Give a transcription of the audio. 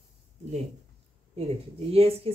ले ये देख लीजिए, ये इसकी।